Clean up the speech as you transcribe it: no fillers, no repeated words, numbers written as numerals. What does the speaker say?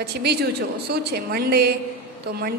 પછી બીજું જો શું છે? મંડે. તો મંડે.